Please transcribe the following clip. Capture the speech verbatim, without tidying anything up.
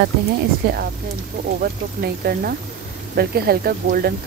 जाते हैं, इसलिए आपने इनको ओवर कुक नहीं करना, बल्कि हल्का गोल्डन।